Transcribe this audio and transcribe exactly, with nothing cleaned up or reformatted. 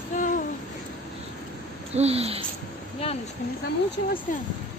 Яночка, не замучилася?